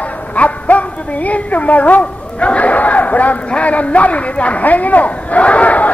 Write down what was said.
I've come to the end of my rope, but I'm tying a knot in it. I'm hanging on.